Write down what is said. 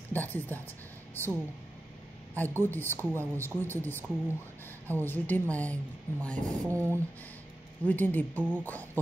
That is that. So I go to school. I was going to the school. I was reading my phone, reading the book.